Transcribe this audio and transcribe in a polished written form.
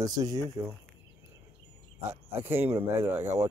As usual. I can't even imagine. Like, I watch.